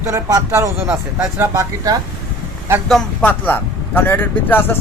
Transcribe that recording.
ভিতরে পাতটার ওজন আছে, তাছাড়া বাকিটা একদম পাতলা, কারণ এটার ভিতরে আছে।